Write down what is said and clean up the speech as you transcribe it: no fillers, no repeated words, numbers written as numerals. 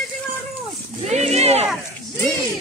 Беларусь! Жыве!